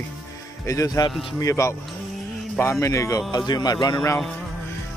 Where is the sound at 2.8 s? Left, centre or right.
Left.